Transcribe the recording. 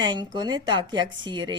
Не так, як сірий.